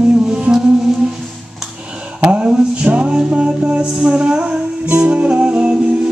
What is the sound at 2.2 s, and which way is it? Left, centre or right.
Music, centre.